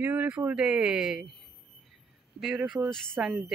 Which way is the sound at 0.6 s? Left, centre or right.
Centre.